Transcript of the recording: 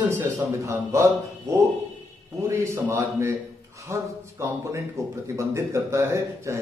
है संविधानवाद, वो पूरे समाज में हर कंपोनेंट को प्रतिबंधित करता है, चाहे।